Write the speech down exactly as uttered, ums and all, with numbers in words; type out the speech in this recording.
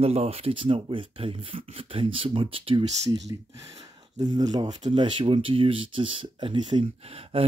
The loft, it's not worth paying, paying someone to do a ceiling in the loft unless you want to use it as anything.